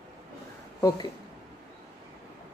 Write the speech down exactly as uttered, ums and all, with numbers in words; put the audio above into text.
Okay.